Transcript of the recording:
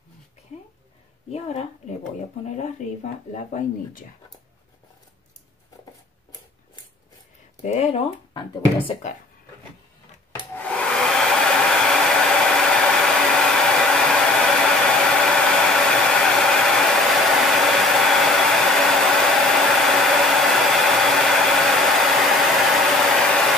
Okay. Y ahora le voy a poner arriba la vainilla. Pero antes voy a secar.